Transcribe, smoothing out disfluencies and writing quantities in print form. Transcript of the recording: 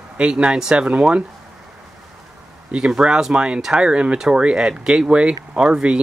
8971. You can browse my entire inventory at GatewayRV.